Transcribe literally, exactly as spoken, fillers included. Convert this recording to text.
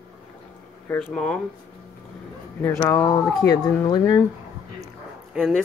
Here's Mom. And there's all the kids in the living room. And this